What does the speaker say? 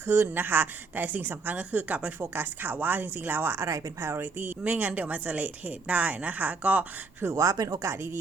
ขึ้นนะคะแต่สิ่งสำคัญก็คือกลับไปโฟกัสค่ะว่าจริงๆแล้วอะอะไรเป็น priority ไม่งั้นเดี๋ยวมันจะเละเทะได้นะคะก็ถือว่าเป็นโอกาสดี